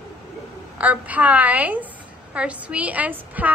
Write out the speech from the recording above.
Our pies, our sweet as pie.